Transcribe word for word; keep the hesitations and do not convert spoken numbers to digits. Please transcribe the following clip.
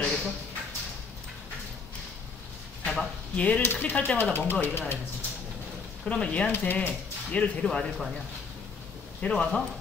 알겠어? 봐봐. 얘를 클릭할 때마다 뭔가가 일어나야 되지. 그러면 얘한테 얘를 데려와야 될 거 아니야. 데려와서.